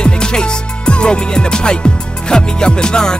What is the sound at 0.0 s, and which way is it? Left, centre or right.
Music, left.